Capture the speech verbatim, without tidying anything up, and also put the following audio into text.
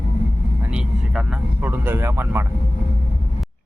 आणि सीटांना सोडून देऊया मनमाड.